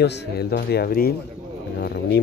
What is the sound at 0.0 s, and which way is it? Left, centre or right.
Speech, left.